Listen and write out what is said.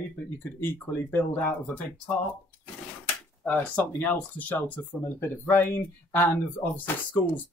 But you could equally build out of a big tarp, something else to shelter from a bit of rain, and obviously schools.